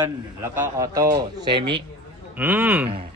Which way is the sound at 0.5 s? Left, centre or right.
Centre.